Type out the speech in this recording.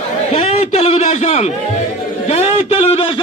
Jai Telugu Desam, Jai Telugu Desam.